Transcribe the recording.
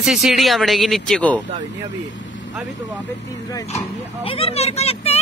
ऐसी सीढ़ियां बनेगी नीचे को। नहीं अभी तो वहाँ पे तीन राइस। इधर मेरे को लगता है।